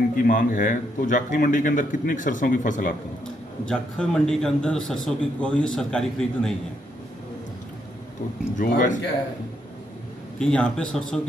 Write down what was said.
की मांग है, तो जाखल मंडी के अंदर कितनी सरसों की फसल आती है? जाखल मंडी के अंदर सरसों की कोई सरकारी खरीद नहीं है। तो जो वैसे क्या है कि यहाँ पे सरसों।